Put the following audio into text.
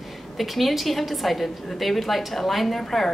The community have decided that they would like to align their priorities.